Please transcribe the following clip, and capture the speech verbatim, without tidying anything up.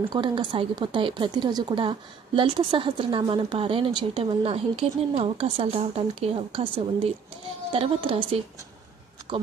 అనుకూలంగా సాగిపోతాయి. ప్రతిరోజు కూడా లలిత సహస్రనామాన్ని పారాయణం చేయటం వలన ఇంకెన్నెన్నో అవకాశాలు రావడానికి అవకాశం ఉంది. తర్వాత రాశి.